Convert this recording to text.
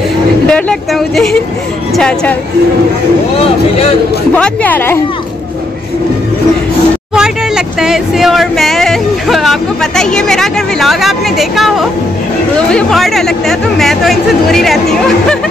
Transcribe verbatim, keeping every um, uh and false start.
डर लगता है मुझे। अच्छा अच्छा, बहुत प्यारा है, बहुत डर लगता है इससे। और मैं आपको पता ही है, मेरा अगर व्लॉग आपने देखा हो तो मुझे बहुत डर लगता है, तो मैं तो इनसे दूर ही रहती हूँ।